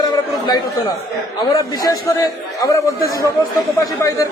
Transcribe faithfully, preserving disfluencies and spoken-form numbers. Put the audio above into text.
আমরা কোনো ফ্লাইট হতো না। আমরা বিশেষ করে আমরা বলতেছি সমস্ত প্রবাসী ভাইদের।